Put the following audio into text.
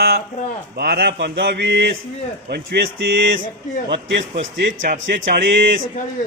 11, 12, 15, 20, 25, 30, 31, 32, 35, 440. 41.